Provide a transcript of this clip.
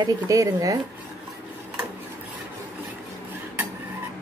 கிளறிக்கிட்டே இருங்க.